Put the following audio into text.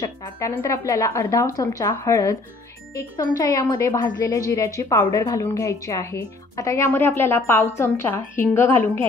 शकता. त्यानंतर आपल्याला अर्धा चमचा हळद, 1 चमचा यामध्ये भाजलेल्या जिऱ्याची पावडर घालून घ्यायची आहे. आता यामध्ये आपल्याला पाव चमचा हिंग घालून घ्यायची.